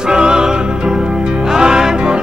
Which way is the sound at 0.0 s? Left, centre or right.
Centre.